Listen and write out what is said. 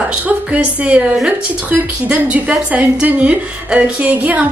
Je trouve que c'est le petit truc qui donne du peps à une tenue, qui égaye un